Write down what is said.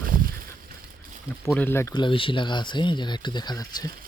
মানে পোলের লাইটগুলো বেশি লাগা আছে, এই জায়গায় একটু দেখা যাচ্ছে।